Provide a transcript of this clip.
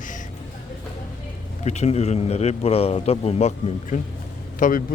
Bütün ürünleri buralarda bulmak mümkün. Tabii bu